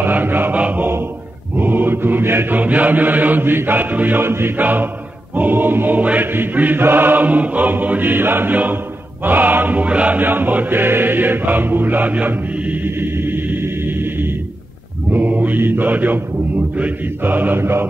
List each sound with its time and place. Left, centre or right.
0.0 s chant: right
1.6 s mantra: right
2.5 s chant: right
4.2 s music: right
4.6 s chant: right
10.2 s chant: right
15.0 s mantra: right
17.2 s chant: right
17.6 s music: right